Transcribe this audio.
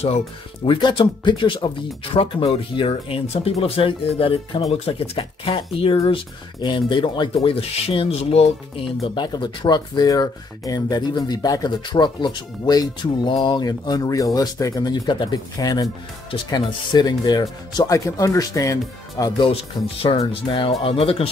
So we've got some pictures of the truck mode here, and some people have said that it kind of looks like it's got cat ears, and they don't like the way the shins look in the back of the truck there, and that even the back of the truck looks way too long and unrealistic. And then you've got that big cannon just kind of sitting there. So I can understand those concerns. Now, another concern